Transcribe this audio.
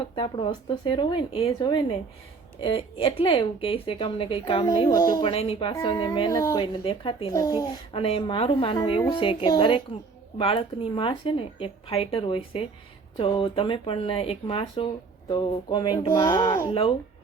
ફક્ત આપણો હસતો ચહેરો હોય ને એ જોવે ને એટલે એવું કહે છે કે અમને કંઈ કામ નહીં હોતું, પણ એની પાછળની મહેનત કોઈને દેખાતી નથી. અને મારું માનવું એવું છે કે દરેક બાળકની માં છે ને એક ફાઇટર હોય છે. જો તમે પણ એક માં છો તો કોમેન્ટમાં લવ.